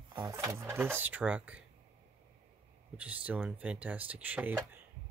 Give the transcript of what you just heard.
Off of this truck, which is still in fantastic shape.